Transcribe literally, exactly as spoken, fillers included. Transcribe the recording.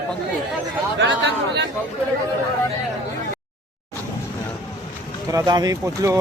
तर आता आम्ही पोचलो.